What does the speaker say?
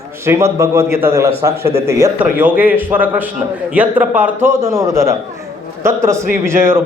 श्रीमद भगवद्गीता त्याला साक्ष देते, यत्र योगेश्वर कृष्ण यत्र पार्थो धनुर्धर तत्र श्री विजयोर.